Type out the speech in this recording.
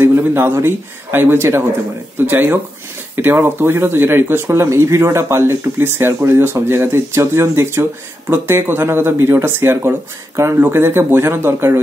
এগুলো আমি না ধরেই আমি বলছি এটা হতে পারে। তো যাই হোক, এটি আমার বক্তব্য ছিল। তো যেটা রিকোয়েস্ট করলাম, এই ভিডিওটা পারলে একটু প্লিজ শেয়ার করে দিও সব জায়গাতে, যতজন দেখছো প্রত্যেকে কোথাও না কোথাও ভিডিওটা শেয়ার করো, কারণ লোকেদেরকে বোঝানোর দরকার রয়েছে।